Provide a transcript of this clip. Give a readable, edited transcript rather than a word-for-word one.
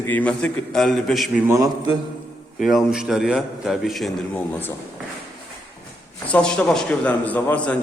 Qiyməti 55 min manatdır. Real müştəriyə təbii ki, endirim olunacaq. Satışda başqa evlərimiz də var. Zəng.